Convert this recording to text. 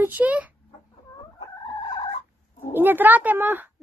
Ключі і не тратимо.